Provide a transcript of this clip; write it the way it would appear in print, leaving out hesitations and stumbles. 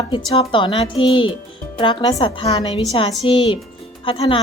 รับผิดชอบต่อหน้าที่ รักและศรัทธาในวิชาชีพ พัฒนา